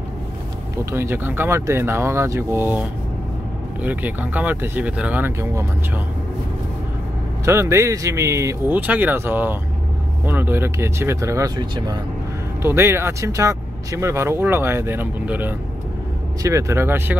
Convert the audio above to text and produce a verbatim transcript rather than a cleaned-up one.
보통 이제 깜깜할 때 나와가지고 또 이렇게 깜깜할 때 집에 들어가는 경우가 많죠. 저는 내일 짐이 오후착이라서 오늘도 이렇게 집에 들어갈 수 있지만, 또 내일 아침착 짐을 바로 올라가야 되는 분들은 집에 들어갈 시간